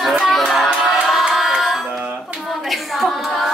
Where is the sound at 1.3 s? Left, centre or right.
Centre.